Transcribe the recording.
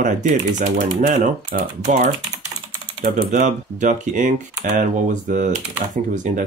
What I did is I went nano var www ducky inc, and what was the, I think it was index.